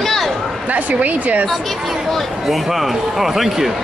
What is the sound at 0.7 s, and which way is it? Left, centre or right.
Speech, right.